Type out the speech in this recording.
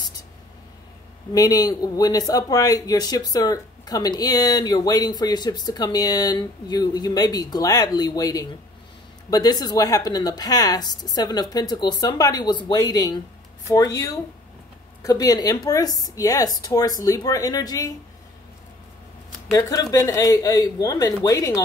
Meaning when it's upright, your ships are coming in, you're waiting for your ships to come in. You may be gladly waiting. But this is what happened in the past. Seven of Pentacles. Somebody was waiting for you. Could be an Empress. Yes, Taurus, Libra energy. There could have been a woman waiting on.